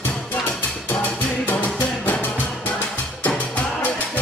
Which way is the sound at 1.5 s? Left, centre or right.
Left.